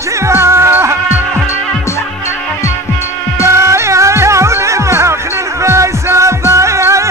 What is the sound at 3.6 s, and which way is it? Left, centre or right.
Music, right.